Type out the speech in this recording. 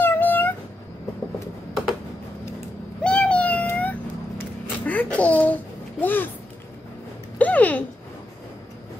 Meow meow. Meow meow. Okay. Yes.